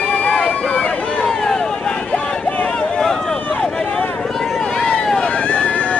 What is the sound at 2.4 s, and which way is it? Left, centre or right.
Boat, left.